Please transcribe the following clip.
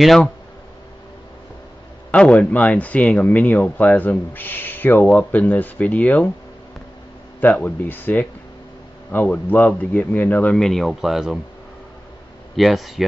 You know, I wouldn't mind seeing a Mimeoplasm show up in this video. That would be sick. I would love to get me another Mimeoplasm. Yes.